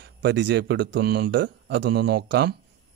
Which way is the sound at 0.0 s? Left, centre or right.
Right.